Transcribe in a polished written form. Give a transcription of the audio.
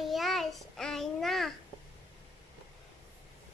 Yes, I know.